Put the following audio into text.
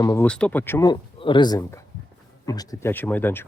В листопад чому резинка? Ми ж дитячий майданчик.